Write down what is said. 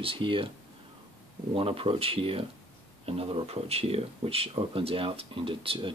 Here, one approach here, another approach here, which opens out into